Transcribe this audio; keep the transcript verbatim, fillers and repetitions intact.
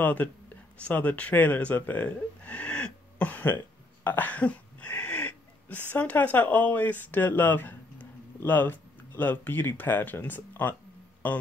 The saw the trailers of it. Sometimes I always did love, love, love beauty pageants on.